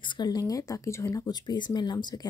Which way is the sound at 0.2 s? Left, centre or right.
Left.